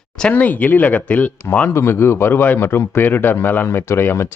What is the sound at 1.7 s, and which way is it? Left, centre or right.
A man's voice, left.